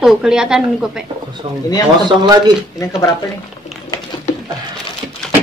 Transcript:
Tuh kelihatan gope. Kosong. Ini yang kosong lagi. Ini yang keberapa ini?